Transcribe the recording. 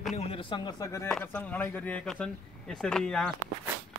पनि उनीहरू सङ्घर्ष गरिरहेका छन्, लडाइँ गरिरहेका छन्। यसरी यहाँ।